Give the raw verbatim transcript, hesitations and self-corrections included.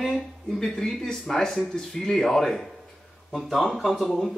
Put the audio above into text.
Im Betrieb ist. Meist sind es viele Jahre. Und dann kann es aber unter